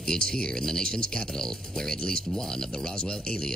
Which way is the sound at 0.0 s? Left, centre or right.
Left.